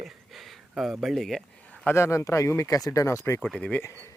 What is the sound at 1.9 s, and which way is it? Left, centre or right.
Speech, left.